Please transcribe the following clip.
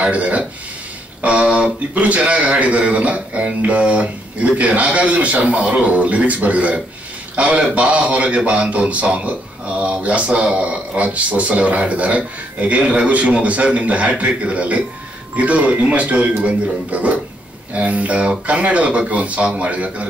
ಹಾಡಿದ್ದಾರೆ. ಇಬ್ರು ಚೆನ್ನಾಗಿ ಹಾಡಿದ್ದಾರೆ ಇದನ್ನ. ಅಂಡ್ ಇದಕ್ಕೆ ನಾಗಾರ್ಜುನ ಶರ್ಮಾ ಅವರು ಲಿರಿಕ್ಸ್ ಬರೆದಿದ್ದಾರೆ. ಆಮೇಲೆ ಬಾ ಹೊರಗೆ ಬಾ ಅಂತ ಒಂದು ಸಾಂಗ್ ವ್ಯಾಸ ರಾಜ್ ಸೋಸಲೆ ಅವರು ಹಾಡಿದ್ದಾರೆ. ಅಗೇನ್ ರಘು ಶಿವಮೊಗ್ಗ ಸರ್, ನಿಮ್ದು ಹ್ಯಾಟ್ರಿಕ್ ಇದರಲ್ಲಿ. ಇದು ನಿಮ್ಮ ಸ್ಟೋರಿಗೆ ಬಂದಿರುವಂತದ್ದು. ಅಂಡ್ ಕನ್ನಡದ ಬಗ್ಗೆ ಒಂದು ಸಾಂಗ್ ಮಾಡಿದ್ವಿ, ಯಾಕಂದ್ರೆ.